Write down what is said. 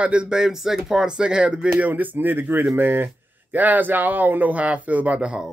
This baby, the second part, the second half of the video, and this is nitty gritty, man. Guys, y'all all know how I feel about the Hogs.